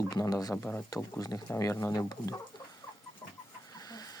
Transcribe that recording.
Треба забирати, толку з них, мабуть, не буде.